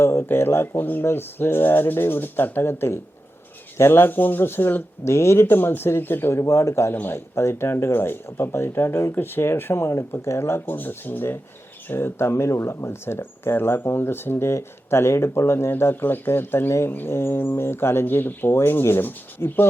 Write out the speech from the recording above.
കേരള കോൺഗ്രസ്സുകാരുടെ ഒരു തട്ടകത്തിൽ കേരള കോൺഗ്രസ്സുകൾ നേരിട്ട് മത്സരിച്ചിട്ട് ഒരുപാട് കാലമായി, പതിറ്റാണ്ടുകളായി. അപ്പോൾ പതിറ്റാണ്ടുകൾക്ക് ശേഷമാണ് ഇപ്പോൾ കേരള കോൺഗ്രസിൻ്റെ തമ്മിലുള്ള മത്സരം. കേരള കോൺഗ്രസിൻ്റെ തലയെടുപ്പുള്ള നേതാക്കളൊക്കെ തന്നെ കാലം ചെയ്ത് പോയെങ്കിലും ഇപ്പോൾ